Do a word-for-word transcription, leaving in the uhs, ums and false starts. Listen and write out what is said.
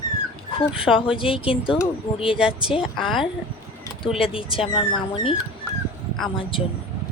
খুব সহজেই কিন্তু গুঁড়িয়ে যাচ্ছে আর তুলে দিচ্ছে আমার মামনি আমার জন্য।